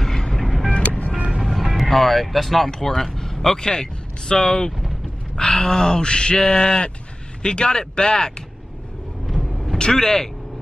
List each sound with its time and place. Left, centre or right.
0.0 s vehicle: centre
0.8 s music: left
1.4 s vehicle: centre
1.9 s speech: centre
3.2 s vehicle: centre
3.5 s speech: left
9.2 s vehicle: centre
9.8 s speech: left